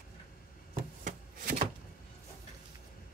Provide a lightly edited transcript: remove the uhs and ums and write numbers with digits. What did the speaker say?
(no speech)